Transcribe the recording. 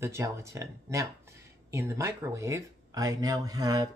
the gelatin. Now, in the microwave, I now have